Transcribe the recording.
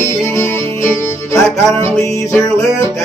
Like autumn leaves are left.